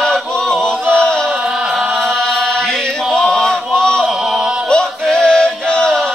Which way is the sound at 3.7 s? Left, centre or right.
Centre.